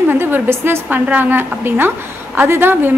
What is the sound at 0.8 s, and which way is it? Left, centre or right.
A woman's voice, right.